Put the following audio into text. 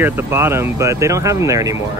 Here at the bottom, but they don't have them there anymore.